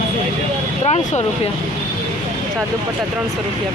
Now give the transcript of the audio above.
300 રૂપિયા. આ દુપટ્ટા 300 રૂપિયા.